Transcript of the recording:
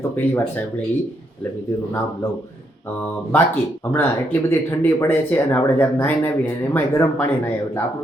તો પહેલી વાર સાંભળે ઈ, એટલે મેં કીધું એનું નામ લઉં. બાકી હમણાં એટલી બધી ઠંડી પડે છે અને આપણે જ્યારે નાહી આવીએ અને એમાંય ગરમ પાણી નાહી એટલે આપણું.